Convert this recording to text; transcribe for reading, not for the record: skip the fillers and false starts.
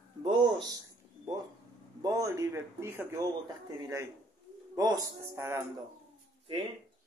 Vos, libre pija que vos votaste Milei. Vos estás pagando, ¿sí?